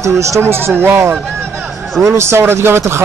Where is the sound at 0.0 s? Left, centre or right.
Right.